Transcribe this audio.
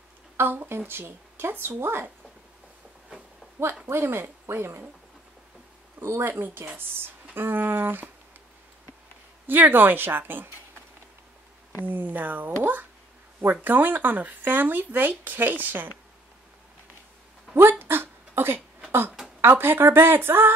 OMG, guess what? What? Wait a minute, wait a minute. Let me guess. You're going shopping. No. We're going on a family vacation. What? Okay. I'll pack our bags.